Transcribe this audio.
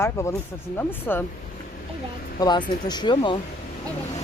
Babanın sırtında mısın? Evet. Baban seni taşıyor mu? Evet.